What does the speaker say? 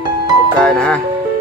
Ok nè ha.